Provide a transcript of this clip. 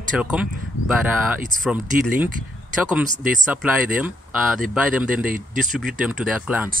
Telkom, but it's from D-Link. Telkoms, they supply them, they buy them, then they distribute them to their clients.